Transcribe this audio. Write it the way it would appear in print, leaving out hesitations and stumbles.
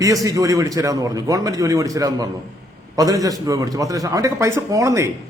PSC ജോലി മേടിച്ചു തരാമെന്ന് പറഞ്ഞു, ഗവൺമെന്റ് ജോലി മേടിച്ചു തരാമെന്ന് പറഞ്ഞു. 15 ലക്ഷം രൂപ മേടിച്ചു, 10 ലക്ഷം. അവന്റെയൊക്കെ പൈസ പോണെന്നേ.